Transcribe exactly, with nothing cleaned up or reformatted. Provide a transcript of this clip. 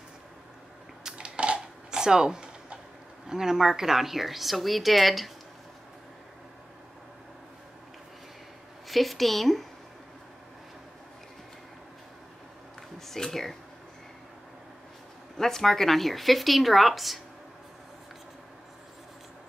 So I'm gonna mark it on here. So we did fifteen. Let's see here. Let's mark it on here. fifteen drops.